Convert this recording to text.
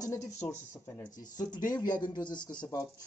Alternative sources of energy. So today we are going to discuss about